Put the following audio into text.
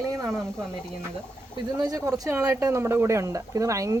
നിന്നാണ് നമുക്ക് വന്നിരിക്കുന്നത്. അപ്പോൾ ഇതെന്ന് വെച്ചാൽ കുറച്ച് നാളായിട്ട് നമ്മുടെ കൂടെ ഉണ്ട്. ഇത് ഭയങ്കര